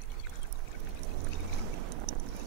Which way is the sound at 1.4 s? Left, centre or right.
Right.